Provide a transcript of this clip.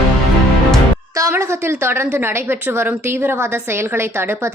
தமிழகத்தில் தொடர்ந்து நடைபெற்று வரும் தீவிரவாத செயல்களை தடுப்பதற்கு.